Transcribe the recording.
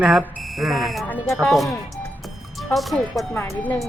นะครับ ไม่ได้นะอันนี้ก็ต้อง ครับผม เขาถูกกฎหมายนิดนึง